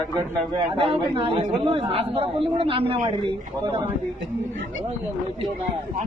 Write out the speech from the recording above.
అదే అంటున్నా, ఎవరు మాసపురపుల్ని కూడా నమ్మిన వాడిని కొంతమంది.